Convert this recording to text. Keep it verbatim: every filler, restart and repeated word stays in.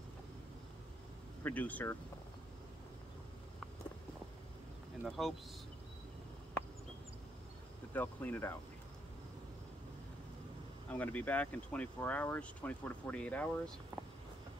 producer in the hopes that they'll clean it out. I'm gonna be back in twenty-four hours, twenty-four to forty-eight hours.